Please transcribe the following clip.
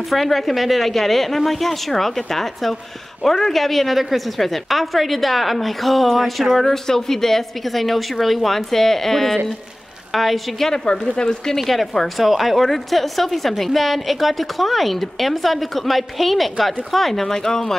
A friend recommended I get it, and I'm like, yeah, sure, I'll get that. So ordered Gabby another Christmas present. After I did that, I'm like, oh, I should order Sophie this because I know she really wants it, and I should get it for her because I was gonna get it for her. So I ordered Sophie something. Then it got declined. Amazon, my payment got declined. I'm like, oh my